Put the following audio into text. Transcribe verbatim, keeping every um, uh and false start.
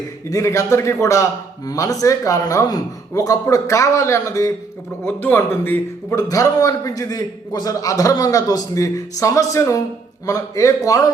దీనికి అంతటికీ కూడా మనసే కారణం. ఒకప్పుడు కావాలి అన్నది ఇప్పుడు వద్దు అంటుంది. ఇప్పుడు ధర్మం అనిపించింది ఇంకోసారి అధర్మంగా తోస్తుంది. సమస్యను మనం ఏ కోణం.